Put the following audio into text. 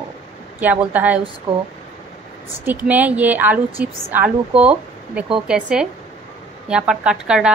क्या बोलता है उसको, स्टिक में ये आलू चिप्स, आलू को देखो कैसे यहाँ पर कट कर रहा।